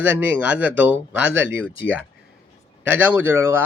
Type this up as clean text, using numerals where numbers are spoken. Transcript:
52 53 54ကိုကြည့်ရတယ်ဒါကြောင့်မို့ကျွန်တော်တို့က။